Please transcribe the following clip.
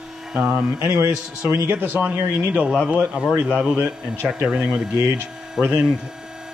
Anyways, so when you get this on here, you need to level it. I've already leveled it and checked everything with a gauge. We're within